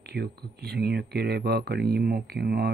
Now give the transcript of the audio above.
記憶潔ければ、仮にも険が。